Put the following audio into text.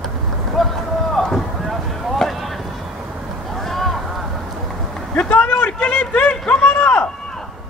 Gutta, vi orker litt til! Kom an, da!